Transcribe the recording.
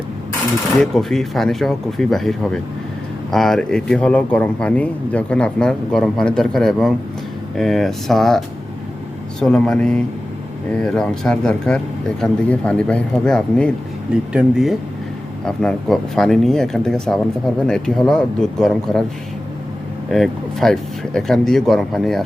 লুকিয়ে কফি, পানি সহ কফি বাহির হবে। আর এটি হলো গরম পানি, যখন আপনার গরম পানির দরকার এবং চা সোলোমানি রং সার দরকার, এখান থেকে পানি বাহির হবে। আপনি লিপটন দিয়ে আপনার পানি নিয়ে এখান থেকে চা বানাতে পারবেন। এটি হলো দুধ গরম করার পাইপ, এখান দিয়ে গরম পানি।